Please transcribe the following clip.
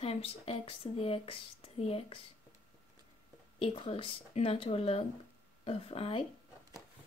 Times x to the x to the x equals natural log of I.